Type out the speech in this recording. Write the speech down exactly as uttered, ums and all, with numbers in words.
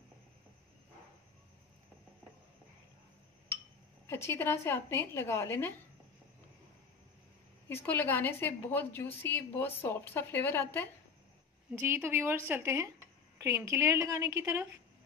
अच्छी तरह से आपने लगा लेना है। इसको लगाने से बहुत जूसी, बहुत सॉफ्ट सा फ्लेवर आता है। जी तो व्यूअर्स, चलते हैं क्रीम की लेयर लगाने की तरफ।